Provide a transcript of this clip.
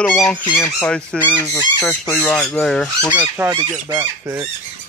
Little wonky in places, especially right there. We're going to try to get that fixed.